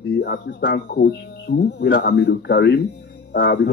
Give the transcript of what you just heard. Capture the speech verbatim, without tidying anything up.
The assistant coach too, Winner Amidu Karim, uh, because.